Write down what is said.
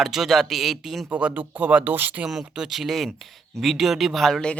আর্য জাতি এই তিন প্রকার দুঃখ বা দোষ থেকে মুক্ত ছিলেন। ভিডিওটি ভালো লেগে।